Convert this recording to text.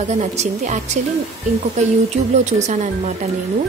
నచ్చింది. యాక్చువల్లీ ఇంకొక యూట్యూబ్లో చూసాను అనమాట నేను.